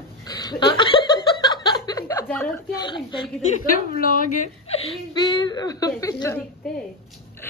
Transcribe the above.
जरूरत क्या है फिल्टर की तुमको? व्लॉग है फिर। अच्छे दिखते।